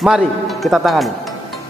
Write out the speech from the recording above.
Mari kita tangani.